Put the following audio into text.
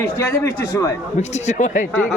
বৃষ্টি আছে, বৃষ্টির সময়। বৃষ্টির সময়, ঠিক।